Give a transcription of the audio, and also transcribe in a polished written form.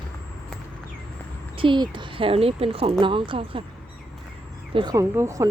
ที่แถวนี้เป็นของน้องเขาค่ะ เป็นของลูกคน